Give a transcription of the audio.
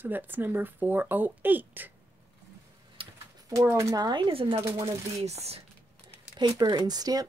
So that's number 408. 409 is another one of these paper and stamp